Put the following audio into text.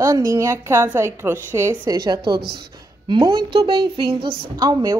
Aninha Casa e Crochê, sejam todos muito bem-vindos ao meu